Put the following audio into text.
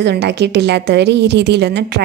ഉണ്ടാക്കിയിട്ടില്ലാത്തവർ ഈ രീതിയിലൊന്ന് ട്രൈ.